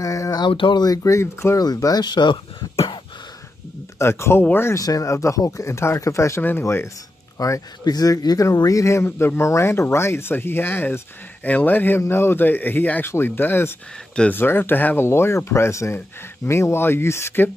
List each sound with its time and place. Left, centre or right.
0.0 s a sound: left
0.4 s speech: left
0.8 s speech: left
1.6 s speech: left
4.0 s speech: left
4.7 s speech: left
7.8 s speech: left